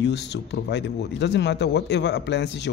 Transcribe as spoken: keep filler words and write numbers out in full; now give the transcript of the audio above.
Use to provide the volt. It doesn't matter whatever appliances you're